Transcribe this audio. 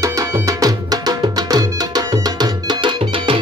(no speech)